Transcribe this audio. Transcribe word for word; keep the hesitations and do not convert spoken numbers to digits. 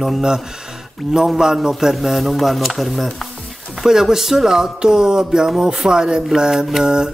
Non, non vanno per me, non vanno per me. Poi da questo lato abbiamo Fire Emblem.